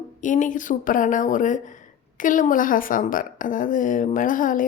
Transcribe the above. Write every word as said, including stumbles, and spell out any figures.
இன்றைக்கி சூப்பரான ஒரு கிள்ளு மிளகா சாம்பார், அதாவது மிளகாலே.